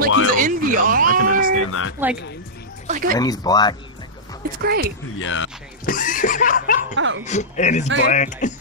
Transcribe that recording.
Like he's in VR. I can understand that. Like, and he's black. It's great. Yeah. Oh. And he's black.